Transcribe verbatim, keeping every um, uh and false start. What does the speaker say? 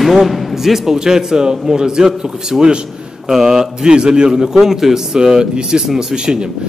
Но здесь, получается, можно сделать только всего лишь э, две изолированные комнаты с э, естественным освещением.